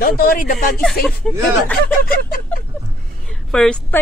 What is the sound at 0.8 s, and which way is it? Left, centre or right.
Speech, centre.